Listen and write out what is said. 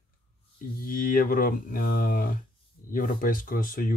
Європейського Союзу.